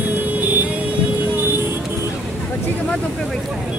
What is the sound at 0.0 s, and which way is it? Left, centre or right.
Vehicle, right.